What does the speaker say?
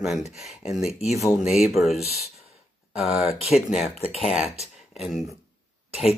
And the evil neighbors kidnap the cat and take